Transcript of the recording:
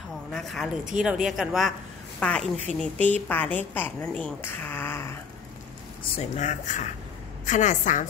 ทองนะคะ หรือที่เราเรียกกันว่าปลา infinity ปลาเลข 8 นั่นเองค่ะ สวยมากค่ะ ขนาด